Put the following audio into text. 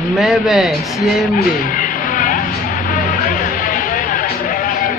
Maybank, CIMB.